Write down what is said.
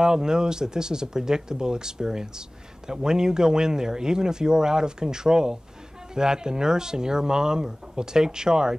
Child knows that this is a predictable experience, that when you go in there, even if you're out of control, that the nurse and your mom will take charge.